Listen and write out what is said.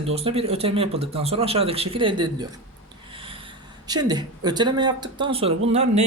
Doğusunda bir öteleme yapıldıktan sonra aşağıdaki şekil elde ediliyor. Şimdi öteleme yaptıktan sonra bunlar ne